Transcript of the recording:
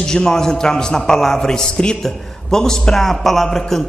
De nós entrarmos na palavra escrita, vamos para a palavra cantada.